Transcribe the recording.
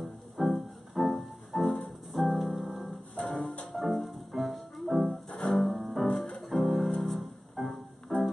(no speech)